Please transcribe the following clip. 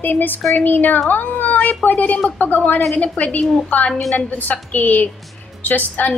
Miss Carmina. Ay, pwede rin magpagawa na ganyan. Pwede yung mukha nyo nandun sa cake. Just